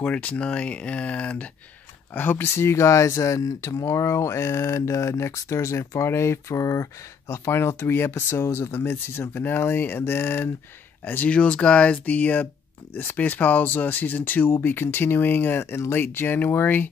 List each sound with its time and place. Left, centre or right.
0.0 s speech: left
2.1 s speech: left
11.1 s speech: left